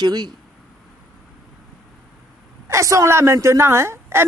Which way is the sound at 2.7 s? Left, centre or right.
Right.